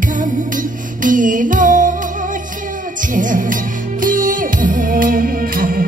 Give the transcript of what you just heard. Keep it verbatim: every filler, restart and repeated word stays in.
甘，你落叶情，你毋通。